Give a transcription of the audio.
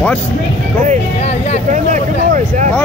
Watch. Go. Hey, yeah, defend that Kimura, Zach.